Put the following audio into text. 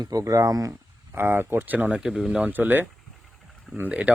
Programme করছেন অনেকে বিভিন্ন অঞ্চলে। এটা।